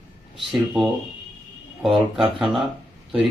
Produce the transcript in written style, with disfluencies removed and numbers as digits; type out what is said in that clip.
শিল্প কল কারখানা তৈরি।